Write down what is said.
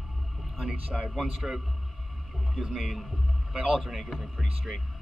On each side. One stroke gives me, if I alternate, gives me pretty straight.